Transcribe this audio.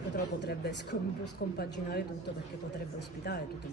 Però potrebbe scompaginare tutto perché potrebbe ospitare tutto.